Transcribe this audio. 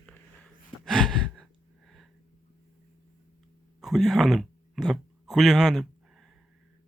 Хуліганим, да? Хуліганим.